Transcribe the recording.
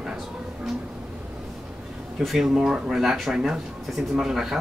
You feel more relaxed right now? ¿Te sientes más relajado?